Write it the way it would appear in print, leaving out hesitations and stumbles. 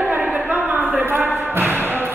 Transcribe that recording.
Care cândva m-a întrebat.